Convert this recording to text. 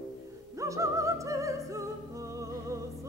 Lasciate.